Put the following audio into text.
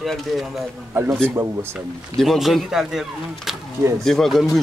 Al dèyè yon bagay pou mwen. Al nan ti bwa pou bòs la. Devan grann. Kiyès? Devan grann.